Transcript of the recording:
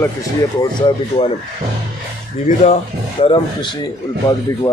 കൃഷിയെ പ്രോത്സാഹിപ്പിക്കുവാനും വിവിധ തരം കൃഷി ഉൽപ്പാദിപ്പിക്കുവാനും.